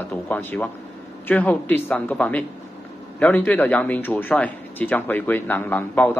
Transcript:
夺冠希望。最后第三个方面，辽宁队的杨鸣主帅即将回归男篮报道。